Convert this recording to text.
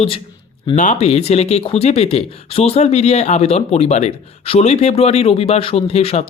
না পেয়ে ছেলেকে খুঁজে পেতে সোশ্যাল মিডিয়ায় আবেদন পরিবারের। 16ই ফেব্রুয়ারি রবিবার সন্ধে 7।